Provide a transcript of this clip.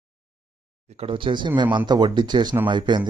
ఇక్కడ వచ్చేసి మేమంతా వడ్డిచ్చేసినాం, అయిపోయింది.